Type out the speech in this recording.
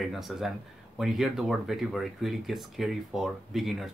Fragrances. And when you hear the word vetiver, it really gets scary for beginners.